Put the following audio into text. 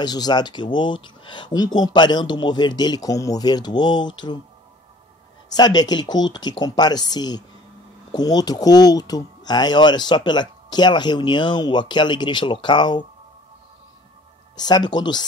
Mais usado que o outro, um comparando o mover dele com o mover do outro. Sabe aquele culto que compara-se com outro culto? Aí, olha, só pelaquela reunião ou aquela igreja local. Sabe quando